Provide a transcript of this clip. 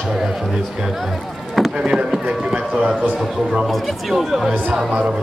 A népkertben. Remélem, mindenki megtalálta azt a programot, amely számára vagy.